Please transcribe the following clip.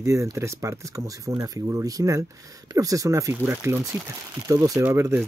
En tres partes, como si fuera una figura original, pero pues es una figura cloncita y todo se va a ver desde